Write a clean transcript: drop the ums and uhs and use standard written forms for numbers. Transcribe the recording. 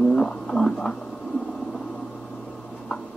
Lamba.